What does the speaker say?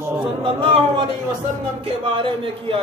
صلی اللہ علیہ وسلم کے بارے میں کیا۔